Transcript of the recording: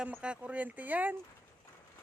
Makakuryente yan.